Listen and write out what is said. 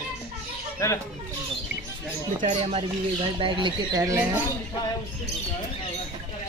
बेचारे हमारे विवेक भाई बैग लेके टहल रहे हैं।